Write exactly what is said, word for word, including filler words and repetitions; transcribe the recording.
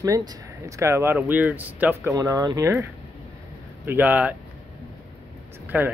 It's got a lot of weird stuff going on here. We got some kind of